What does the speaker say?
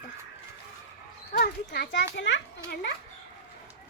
ও, কাঁচা আছে না এখানটা?